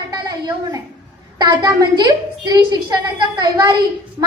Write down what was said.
वाटायला येऊ नये. तात्या म्हणजे स्त्री शिक्षणाचा कैवारी.